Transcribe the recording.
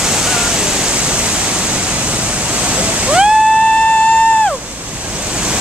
Woo!